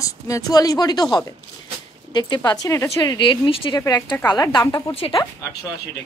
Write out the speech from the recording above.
44 body তো হবে। দেখতে পাচ্ছেন এটা হচ্ছে রেড মিষ্টি টাইপের একটা কালার। দামটা পড়ছে এটা 880 টাকা।